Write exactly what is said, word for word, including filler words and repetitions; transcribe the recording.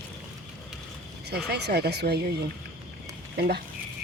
ใส่ไฟสวยก็สวยอยู่ยิงเป็นปะ